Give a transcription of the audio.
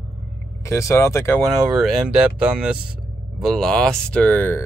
Okay, so I don't think I went over in depth on this Veloster.